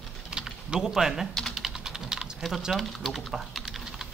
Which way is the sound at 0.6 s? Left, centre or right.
Centre.